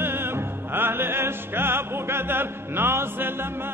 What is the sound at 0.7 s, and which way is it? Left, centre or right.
Opera, right.